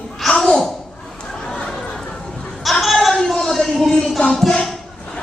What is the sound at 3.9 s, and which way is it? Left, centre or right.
Music, centre.